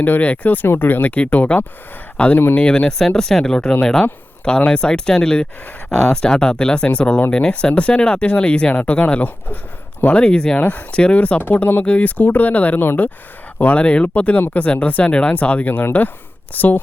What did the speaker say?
ഇതിന്റെ ഒരു exhaust not കൂടി ഒന്ന് ഇട്ട് നോക്കാം. അതിന് മുന്നേ ഇതിനെ സെൻട്രൽ സ്റ്റാൻഡിലോട്ട് ഒന്ന് ഇടാം. കാരണം സൈഡ് സ്റ്റാൻഡിൽ സ്റ്റാർട്ട് ആകത്തില്ല, സെൻസർ ഉള്ളതുകൊണ്ട് തന്നെ. സെൻട്രൽ സ്റ്റാൻഡ് ഇടാൻ അത്യാവശ്യം നല്ല ഈസിയാണ് കേട്ടോ, കാണാമല്ലോ, വളരെ ഈസിയാണ്. ചെറിയൊരു സപ്പോർട്ട് നമുക്ക് ഈ സ്കൂട്ടർ തന്നെ തരുന്നുണ്ട്. വളരെ എളുപ്പത്തിൽ നമുക്ക് സെൻട്രൽ സ്റ്റാൻഡ് ഇടാൻ സാധിക്കുന്നുണ്ട്. സോ